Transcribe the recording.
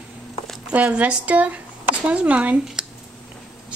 Vesta, this one's mine.